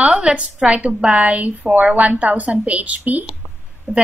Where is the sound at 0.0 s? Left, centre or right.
Right.